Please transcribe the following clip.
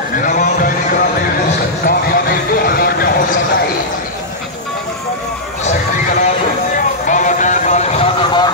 नवाब कामयाबी 2000 रुपया हो सकता है। सेक्रेटरी क्लब बाबा तैर तालिब शाह दरबार।